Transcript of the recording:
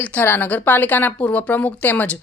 થરા નગરપાલિકાના પૂર્વ પ્રમુખ તેમજ